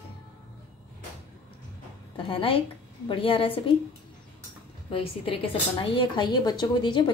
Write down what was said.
तो है ना एक बढ़िया रेसिपी। तो इसी तरीके से बनाइए, खाइए, बच्चों को भी दीजिए।